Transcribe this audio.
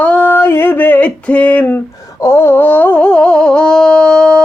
Kaybettim. Oh.